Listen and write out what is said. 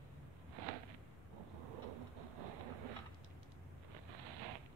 (no speech)